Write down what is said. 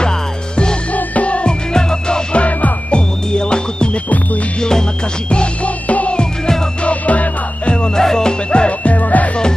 Bum, bum, bum i nema problema. Ovo nije lako, tu ne postoji dilema, kaži bum, bum, bum i nema problema. Evo nas opet, evo nas opet.